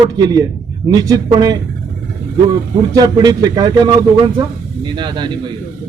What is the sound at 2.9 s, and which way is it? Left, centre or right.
A man's voice, centre.